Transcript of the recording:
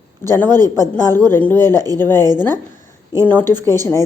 జనవరి 14, 2025న ఈ నోటిఫికేషన్.